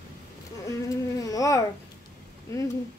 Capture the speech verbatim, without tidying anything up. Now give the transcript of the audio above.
Mm, mm.